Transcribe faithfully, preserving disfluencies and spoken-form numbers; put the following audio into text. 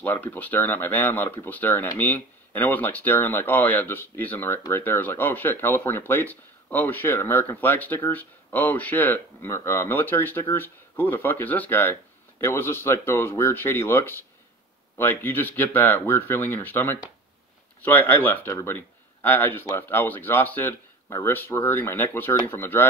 A lot of people staring at my van, a lot of people staring at me. And it wasn't like staring like, oh yeah, just he's in the right, right there. It was like, oh shit, California plates. Oh shit, American flag stickers. Oh shit, uh, military stickers. Who the fuck is this guy? It was just like those weird shady looks. Like you just get that weird feeling in your stomach. So I, I left, everybody. I, I just left. I was exhausted. My wrists were hurting. My neck was hurting from the drive.